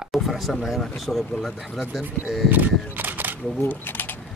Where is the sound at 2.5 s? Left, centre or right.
Right.